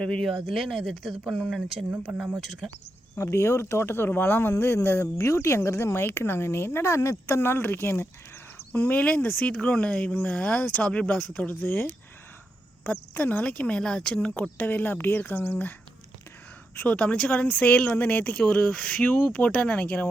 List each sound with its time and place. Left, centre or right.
0.0 s speech: centre
0.3 s speech: centre
2.4 s speech: centre
3.2 s speech: left
13.1 s speech: left
13.4 s speech: centre
14.6 s speech: left
16.7 s speech: left